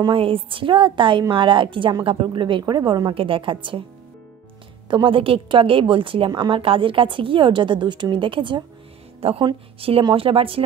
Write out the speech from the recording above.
মা এসেছিলো, তাই মারা আর কি জামা কাপড়গুলো বের করে বড় মাকে দেখাচ্ছে। তোমাদেরকে একটু আগেই বলছিলাম আমার কাজের কাছে গিয়ে ওর যত দুষ্টুমি দেখেছো। তখন শিলে মশলা বাটছিলাম।